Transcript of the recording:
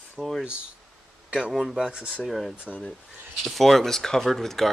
Floor's got one box of cigarettes on it. Before it was covered with garbage.